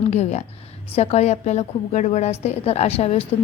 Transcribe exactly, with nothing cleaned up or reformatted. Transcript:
घेऊया. सकाळी आपल्याला खूप गडबड असते, तर अशा वेळेस तुम्ही.